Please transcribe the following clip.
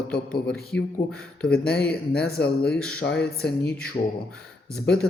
Багатоповерхівку, то від неї не залишається нічого. Збити.